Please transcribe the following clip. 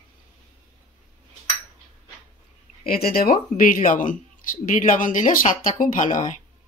এতে দেব বিট লবণ। বিট লবণ দিলে স্বাদটা খুব ভালো হয়।